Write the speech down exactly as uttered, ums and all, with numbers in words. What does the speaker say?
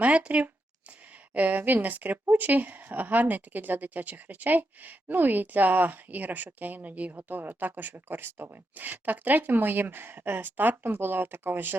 Він не скрипучий, гарний такий для дитячих речей. Ну і для іграшок я іноді його також використовую. Так, третім моїм стартом була така ось.